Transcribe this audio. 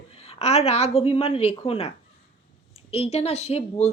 আর রাগ অভিমান রেখো না। এইটা না সে।